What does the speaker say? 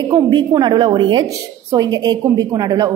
ஏக்கும் பிக்கும் நடுவில் ஒரு எச். ஸோ இங்கே ஏக்கும் பிக்கும் நடுவில்.